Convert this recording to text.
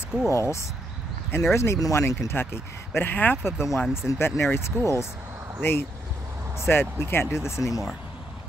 Schools, and there isn't even one in Kentucky, but half of the ones in veterinary schools, they said, we can't do this anymore.